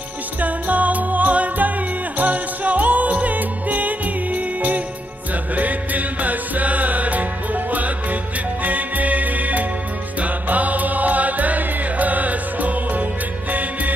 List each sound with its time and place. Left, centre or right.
0.4 s music: right